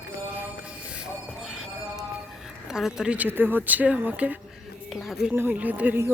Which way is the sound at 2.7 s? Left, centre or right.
Centre.